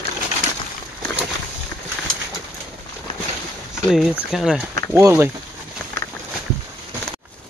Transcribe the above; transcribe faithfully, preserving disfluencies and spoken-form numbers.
See, it's kinda woolly.